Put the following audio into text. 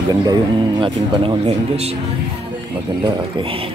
Maganda yung ating panahon ngayon, guys. Maganda, okay.